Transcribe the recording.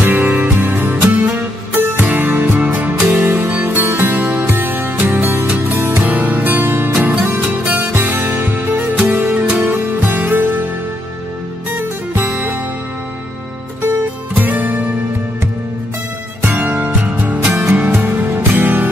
(no speech)